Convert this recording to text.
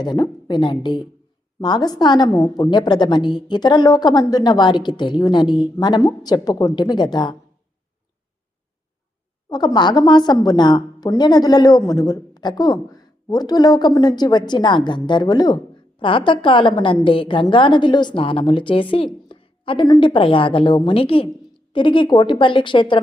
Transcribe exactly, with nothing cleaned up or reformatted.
వినండి. మాఘస్నానము పుణ్యప్రదమని ఇతర లోకమందున్న వారికి తెలియనని మనము చెప్పుకుంటిమి గదా. ఒక మాఘమాసంబున పుణ్యనదులలో మునుగుటకు ఊర్ధ్వలోకము నుంచి వచ్చిన గంధర్వులు ప్రాతకాలమునందే గంగానదిలో స్నానములు చేసి అటు నుండి ప్రయాగలో మునిగి తిరిగి కోటిపల్లి క్షేత్రం.